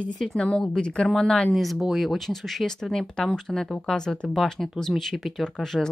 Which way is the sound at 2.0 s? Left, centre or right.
Centre.